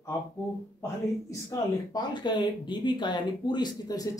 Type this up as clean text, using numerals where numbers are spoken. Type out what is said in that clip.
आपको पहले इसका लेखपाल का डीबी का यानी पूरी इसकी तरह से।